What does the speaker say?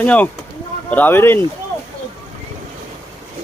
Nyo. Marami rin.